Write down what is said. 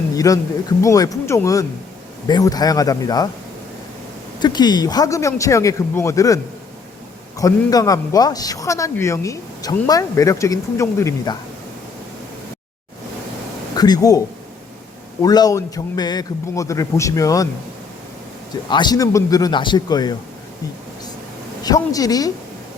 이런 금붕어의 품종은 매우 다양하답니다. 특히 화금형 체형의 금붕어들은 건강함과 시원한 유형이 정말 매력적인 품종들입니다. 그리고 올라온 경매의 금붕어들을 보시면 아시는 분들은 아실 거예요. 이 형질이